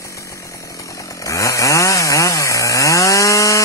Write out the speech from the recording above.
(no speech)